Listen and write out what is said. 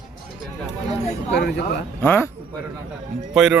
ఆ? 32.